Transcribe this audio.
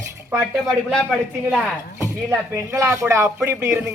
பட்ட படிப்புலாம் படிச்சீங்களா, இல்ல பெண்களா கூட அப்படி இப்படி இருந்தீங்க?